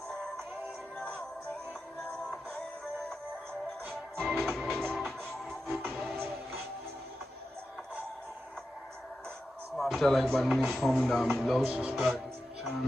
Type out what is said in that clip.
Smash that like button, leave a comment down below, subscribe to the channel.